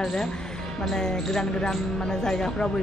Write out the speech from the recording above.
आरो माने गोदान गोदान माने जायगाफ्राव।